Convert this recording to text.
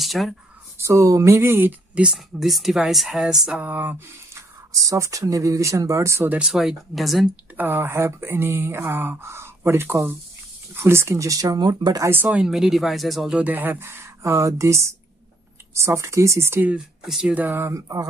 So maybe this device has a soft navigation bar, so that's why it doesn't have any what it called full screen gesture mode. But I saw in many devices, although they have this soft keys, it's still the